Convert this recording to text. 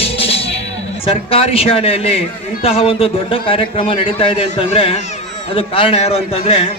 ಸರ್ಕಾರಿ ಶಾಲೆಯಲ್ಲಿ ಇಂತಹ ಒಂದು ದೊಡ್ಡ ಕಾರ್ಯಕ್ರಮ ನಡೀತಾ ಇದೆ ಅಂತಂದ್ರೆ ಅದು ಕಾರಣ ಯಾರು ಅಂತಂದ್ರೆ.